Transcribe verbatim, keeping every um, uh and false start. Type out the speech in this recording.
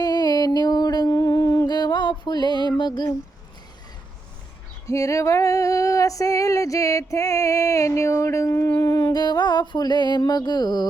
निवडुंग वा फुले मग. हिरवळ असेल जेथे निवडुंग वा फुले मग.